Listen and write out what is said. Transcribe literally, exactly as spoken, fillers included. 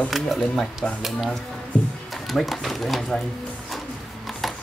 Tín hiệu lên mạch và lên uh, mic dưới hai dây.